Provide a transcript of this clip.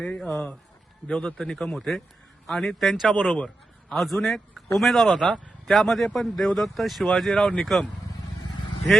देवदत्त निकम होते आणि त्यांच्याबरोबर अजून एक उमेदवार होता, त्यामध्ये पण देवदत्त शिवाजीराव निकम हे.